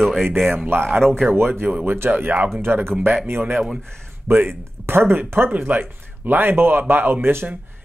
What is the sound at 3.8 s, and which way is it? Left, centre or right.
Speech, centre.